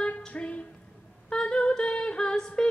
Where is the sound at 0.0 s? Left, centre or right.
Left.